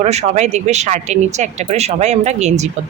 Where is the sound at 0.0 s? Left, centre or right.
Right.